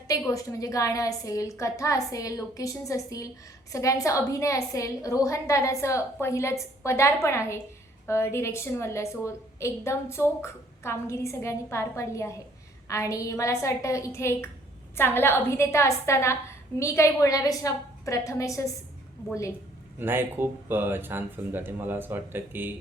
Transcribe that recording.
प्रत्येक गोष्ट म्हणजे गाणं असेल, कथा असेल, लोकेशन्स असतील, सगळ्यांचा अभिनय असेल. रोहन दादाचं पहिलंच पदार्पण आहे डिरेक्शनमधलं. सो एकदम चोख कामगिरी सगळ्यांनी पार पाडली आहे आणि मला असं वाटतं इथे एक चांगला अभिनेता असताना मी काही बोलण्यापेक्षा प्रथमेशच बोलेल. नाही, खूप छान फिल्म झाली. मला असं वाटतं की.